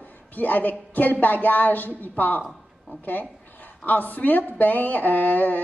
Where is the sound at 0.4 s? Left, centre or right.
Left.